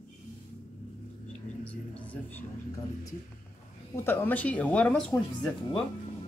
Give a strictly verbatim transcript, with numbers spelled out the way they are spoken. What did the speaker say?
شي حاجة مزيانه بزاف، شي حاجة qualité. وط... ماشي هو راه ما سخونش بزاف هو.